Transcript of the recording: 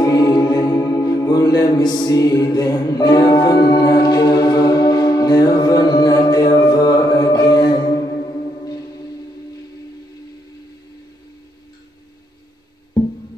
Feeling won't let me see them. Never, not ever, never, not ever again.